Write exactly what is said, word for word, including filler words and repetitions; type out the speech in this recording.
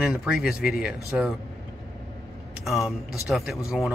In the previous video. So um, the stuff that was going